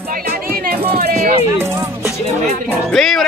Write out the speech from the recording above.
Bailarines, more. Libre.